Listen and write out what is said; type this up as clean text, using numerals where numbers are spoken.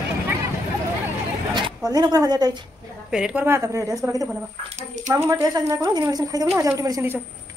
Online ପୁରା ହଲିଆ tight. Parade କରବା, ତାପରେ ଡ୍ୟାନ୍ସ କରବା, କେତେ ଭଲ ହେବା। ମାମୁଁ ମା ଟେଷ୍ଟ ଆଜି ନା କର, ଦିନେ ମେଡିସିନ ଖାଇଦେବ ନା, ଆଜି ଆଉ ଗୋଟେ ମେଡିସିନ ଦେଇଛ।